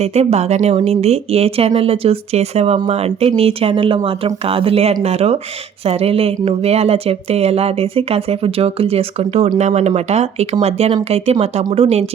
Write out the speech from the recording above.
అయితే బాగానే ఉండింది. ఏ ఛానల్లో చూసి చేసావమ్మా అంటే నీ ఛానల్లో మాత్రం కాదులే అన్నారు. సరేలే నువ్వే అలా చెప్తే ఎలా అనేసి కాసేపు జోకులు చేసుకుంటూ ఉన్నామన్నమాట. ఇక మధ్యాహ్నంకైతే మా తమ్ముడు నేను.